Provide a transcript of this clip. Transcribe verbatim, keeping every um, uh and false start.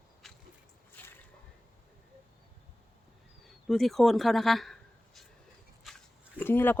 ดูที่โคนเขานะคะ ทีนี้เรา